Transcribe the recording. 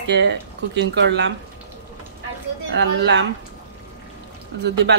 Cooking করলাম, রানলাম। যদি ভালা।